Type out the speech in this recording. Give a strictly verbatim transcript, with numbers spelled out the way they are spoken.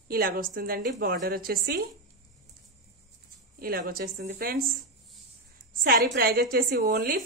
ఇలాగ వస్తుందండి బార్డర్ వచ్చేసి ఇలాగ వచ్చేస్తుంది ఫ్రెండ్స్. శారీ ప్రైస్ వచ్చేసి ఓన్లీ.